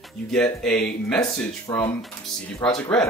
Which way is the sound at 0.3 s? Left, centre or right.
Centre.